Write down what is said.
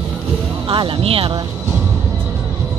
Ah, la mierda.